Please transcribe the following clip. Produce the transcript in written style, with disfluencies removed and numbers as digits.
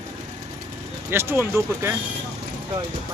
ಎಷ್ಟು ಒಂದು ಧೂಪಕ್ಕೆ?